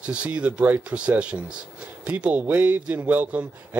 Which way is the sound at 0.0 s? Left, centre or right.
Centre.